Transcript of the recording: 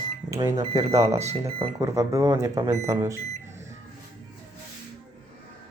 No i napierdalasz. Ile tam kurwa było? Nie pamiętam już.